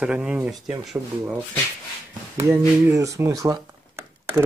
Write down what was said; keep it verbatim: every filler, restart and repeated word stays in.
Сравнению с тем, что было. В общем, я не вижу смысла.